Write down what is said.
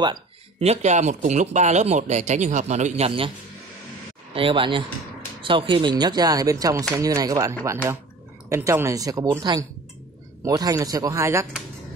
Bạn nhấc ra một cùng lúc ba lớp một để tránh trường hợp mà nó bị nhầm nhé. Đây các bạn nhé. Sau khi mình nhấc ra thì bên trong sẽ như này các bạn thấy không? Bên trong này sẽ có 4 thanh. Mỗi thanh nó sẽ có hai jack.